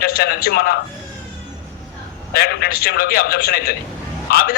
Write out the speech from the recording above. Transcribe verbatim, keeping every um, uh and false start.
Intestine నుంచి మన direct blood stream లోకి అబ్జర్ప్షన్ అవుతుంది. ఆ విధంగా.